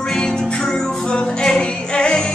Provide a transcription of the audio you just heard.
Read the proof of 88.